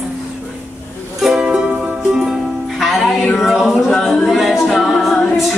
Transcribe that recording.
Paddy wrote a letter.